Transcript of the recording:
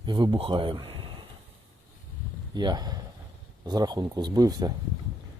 І вибухає. Я з рахунку збився.